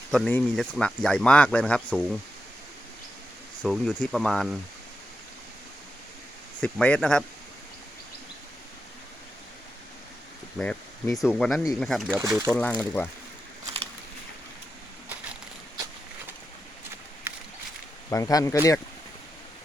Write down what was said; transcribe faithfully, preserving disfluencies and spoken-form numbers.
ต้นนี้มีลักษณะใหญ่มากเลยนะครับ สูง สูงอยู่ที่ประมาณ สิบ เมตรนะครับ สิบ เมตร มีสูงกว่านั้นอีกนะครับ เดี๋ยวไปดูต้นล่างกันดีกว่า บางท่านก็เรียก